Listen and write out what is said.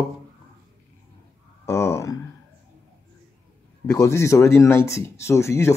Because this is already 90. So if you use your